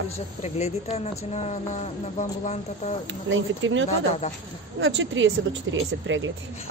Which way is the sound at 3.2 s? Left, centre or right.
Right.